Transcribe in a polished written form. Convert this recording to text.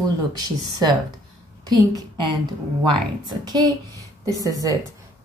Look, she served pink and white. Okay, this is it.